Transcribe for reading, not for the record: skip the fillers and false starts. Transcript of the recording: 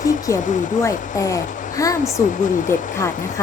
ที่เขี่ยบุหรี่ด้วย แต่ห้ามสูบบุหรี่เด็ดขาดนะคะ